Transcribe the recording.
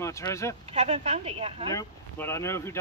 My treasure? Haven't found it yet, huh? Nope, but I know who